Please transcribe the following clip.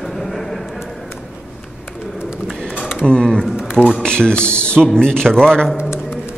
Um put submit agora.